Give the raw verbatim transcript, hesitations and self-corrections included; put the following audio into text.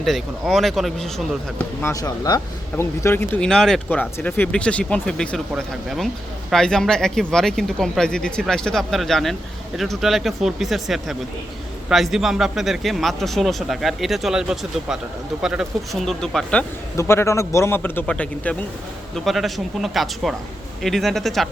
এটা দেখুন, অনেক অনেক বেশি সুন্দর থাকবে মাশাআল্লাহ। এবং ভিতরে কিন্তু ইনার এড করা আছে। এটা ফেব্রিক্সটা শিফন ফেব্রিক্সের উপরে থাকবে এবং প্রাইস আমরা একেবারে কিন্তু কম প্রাইসে দিচ্ছি। প্রাইসটা তো আপনারা জানেন, এটা টোটাল একটা ফোর পিসের সেট থাকবে। প্রাইস দিব আমরা আপনাদেরকে মাত্র ষোলোশো টাকা। আর এটা চলে আসবে হচ্ছে দোপাট্টাটা। দোপাট্টাটা খুব সুন্দর দোপাট্টা। দোপাট্টাটা অনেক বড় মাপের দোপাট্টা কিন্তু, এবং দোপাট্টাটা সম্পূর্ণ কাজ করা। এই ডিজাইনটাতে চার।